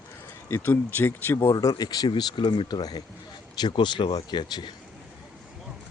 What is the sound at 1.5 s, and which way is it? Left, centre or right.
Speech, left.